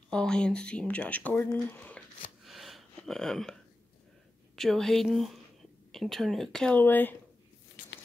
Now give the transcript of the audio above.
All Hands Team Josh Gordon, Joe Haden, Antonio Callaway.